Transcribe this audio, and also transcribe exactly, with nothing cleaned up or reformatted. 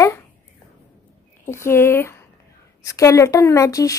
ये skeleton magician.